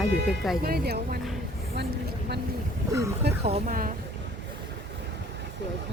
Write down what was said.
อยู่ใกล้ๆ ไม่เดี๋ยววันอื่นค่อยขอมา สวย.